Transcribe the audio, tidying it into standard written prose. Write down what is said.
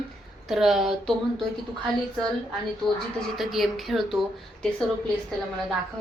तर तो म्हणतोय की तू खाली चल आणि तो जिथं जिथं गेम खेळतो ते सर्व प्लेस त्याला मला दाखव.